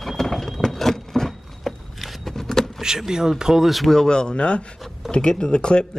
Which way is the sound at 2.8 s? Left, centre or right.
Centre.